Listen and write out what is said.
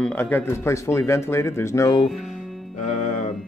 I've got this place fully ventilated. There's no